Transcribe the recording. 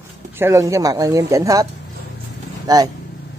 Xe lưng cái mặt này nghiêm chỉnh hết. Đây.